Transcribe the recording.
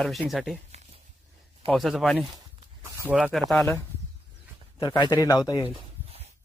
हार्वेस्टिंगसाठी पावसाचं पाणी गोळा करता आलं तर काहीतरी लावता येईल.